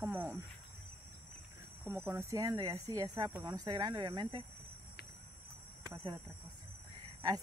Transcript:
Como conociendo y así, ya sabe, porque cuando esté grande obviamente va a ser otra cosa. Así.